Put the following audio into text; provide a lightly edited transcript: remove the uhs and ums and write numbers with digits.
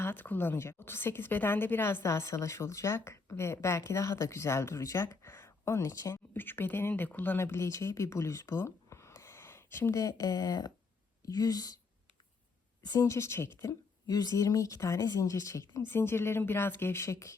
Rahat kullanacak. 38 bedende biraz daha salaş olacak ve belki daha da güzel duracak. Onun için 3 bedenin de kullanabileceği bir bluz bu. Şimdi 100 zincir çektim. 122 tane zincir çektim. Zincirlerin biraz gevşek.